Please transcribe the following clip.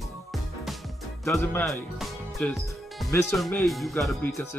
Doesn't matter. Just miss or make, you got to be consistent.